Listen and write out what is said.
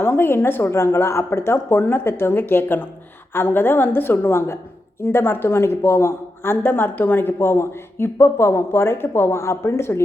அவங்க என்ன சொல்கிறாங்களோ அப்படித்தான் பொண்ணை பெற்றவங்க கேட்கணும். அவங்க தான் வந்து சொல்லுவாங்க, இந்த மருத்துவமனைக்கு போவோம், அந்த மருத்துவமனைக்கு போவோம், இப்போ போவோம், பொறைக்கு போவோம் அப்படின்னு சொல்லி.